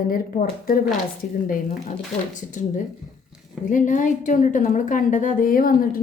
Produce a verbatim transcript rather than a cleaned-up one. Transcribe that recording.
അതിന്റെ ഒരു പുറത്തൊരു പ്ലാസ്റ്റിക് ഉണ്ടായിരുന്നു, അത് പൊളിച്ചിട്ടുണ്ട്. ഇതിലെല്ലാ ഐറ്റവും ഉണ്ട് കേട്ടോ. നമ്മൾ കണ്ടത് അതേ വന്നിട്ടുണ്ട്.